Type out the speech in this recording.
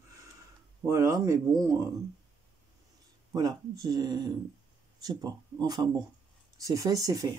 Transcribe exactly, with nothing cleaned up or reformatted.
Voilà, mais bon, euh, voilà, je, je sais pas. Enfin bon, c'est fait, c'est fait.